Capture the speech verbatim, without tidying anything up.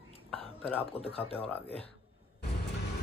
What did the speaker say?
फिर आपको दिखाते हैं और आगे।